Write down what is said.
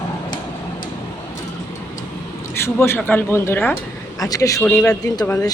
শুভ সকাল বন্ধুরা, আজকে শনিবার দিন তোমাদের।